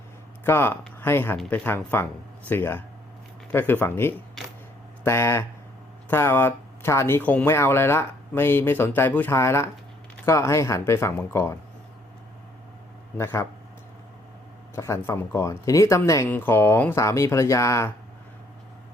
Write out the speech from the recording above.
ก็ให้หันไปทางฝั่งเสือ ก็คือฝั่งนี้ แต่ ถ้าว่าชาตินี้คงไม่เอาอะไรละ ไม่สนใจผู้ชายละ ก็ให้หันไปฝั่งมังกร นะครับ จะหันฝั่งมังกร ทีนี้ตำแหน่งของสามีภรรยา